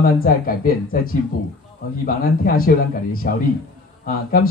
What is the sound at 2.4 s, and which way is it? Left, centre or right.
A man's voice, left.